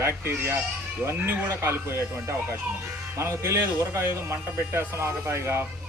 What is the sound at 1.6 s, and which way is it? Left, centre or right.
Speech, right.